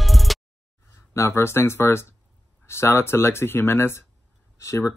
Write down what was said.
Now, first things first, shout out to Lexi Jimenez. She